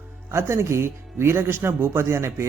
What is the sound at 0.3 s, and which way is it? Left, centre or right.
Speech, right.